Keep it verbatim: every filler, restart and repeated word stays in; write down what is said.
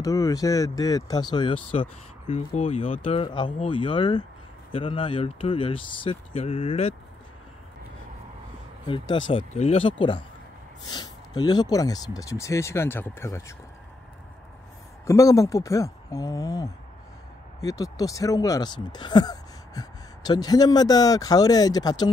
둘, 셋, 넷, 다섯, 여섯, 일곱, 여덟, 아홉, 열, 열하나, 열둘, 열셋, 열넷, 열다섯, 열여섯 고랑, 열여섯 고랑 했습니다. 지금 세 시간 작업해가지고 금방금방 뽑혀요. 어, 이게 또, 또 새로운 걸 알았습니다. 전 해년마다 가을에 이제 밭